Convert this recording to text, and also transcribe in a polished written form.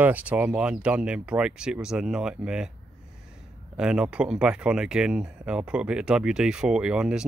First time I undone them brakes, it was a nightmare. And I put them back on again. I put a bit of WD-40 on. There's